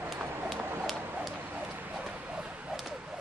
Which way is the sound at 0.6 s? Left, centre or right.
Right.